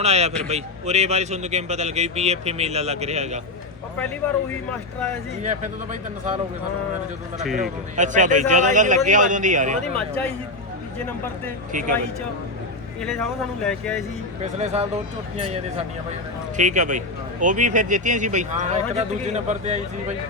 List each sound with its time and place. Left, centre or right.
0.0 s a man's voice: centre
5.4 s a man's voice: right
7.4 s speech: centre
7.9 s a man's voice: right
11.7 s a man's voice: right
13.0 s speech: centre
14.4 s a man's voice: right
16.6 s a man's voice: right